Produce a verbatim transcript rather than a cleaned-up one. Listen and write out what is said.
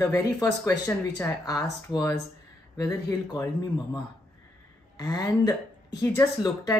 The very first question which I asked was whether he'll call me mama. And he just looked at.